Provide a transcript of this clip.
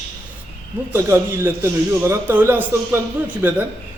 Mutlaka bir illetten ölüyorlar. Hatta öyle hastalıklar buluyor ki beden.